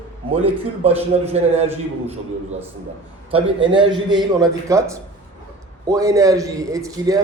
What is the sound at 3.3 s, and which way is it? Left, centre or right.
A man's voice, centre.